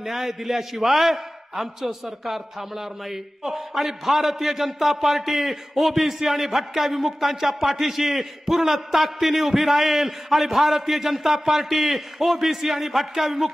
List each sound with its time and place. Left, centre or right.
0.0 s a man's voice: centre